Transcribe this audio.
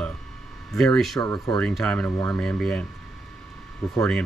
Very short recording time in a warm ambient, recording in